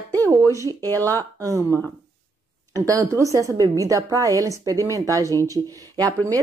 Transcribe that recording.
Até hoje ela ama. Então eu trouxe essa bebida para ela experimentar, gente. É a primeira.